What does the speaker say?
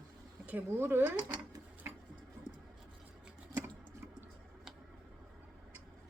이렇게 무를.